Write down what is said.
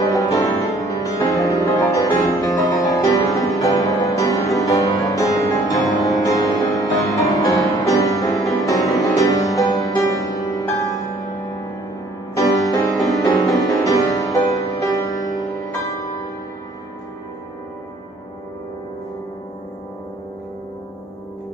(no speech)